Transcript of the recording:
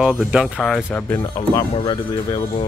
The Dunk Highs have been a lot more readily available.